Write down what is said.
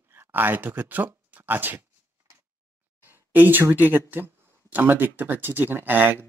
আয়তক্ষেত্র আছে। এই ছবিটির ক্ষেত্রে আমরা দেখতে পাচ্ছি যে এখানে 1,